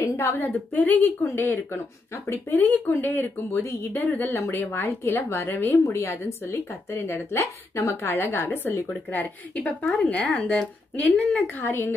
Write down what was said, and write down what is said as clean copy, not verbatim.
ரெண்டாவது அது பெருகி கொண்டே இருக்கணும். அப்படி பெருகி கொண்டே இருக்கும்போது இடறுதல் நம்முடைய வாழ்க்கையில வரவே முடியாதுன்னு சொல்லி கர்த்தர் இந்த இடத்துல நமக்கு அழகாக சொல்லி கொடுக்கிறாரு. இப்ப பாருங்க, அந்த என்னென்ன காரியங்கள்.